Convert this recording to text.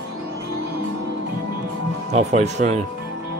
Halfway through.